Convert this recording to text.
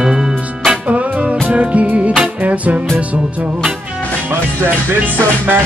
A turkey and some mistletoe. Must have been some.